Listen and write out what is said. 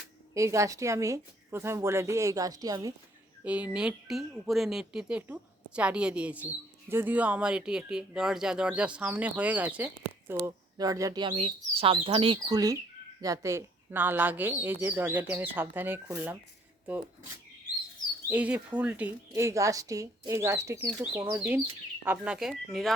এই গাছটি আমি প্রথমে বলে দিই, এই গাছটি আমি এই নেটটি, উপরে নেটটিতে একটু চাড়িয়ে দিয়েছি। যদিও আমার এটি একটি দরজার সামনে হয়ে গেছে, তো দরজাটি আমি সাবধানেই খুলি যাতে না লাগে। এই যে দরজাটি আমি সাবধানেই খুললাম। তো এই যে ফুলটি, এই গাছটি কিন্তু কোনো দিন আপনাকে নিরাশ।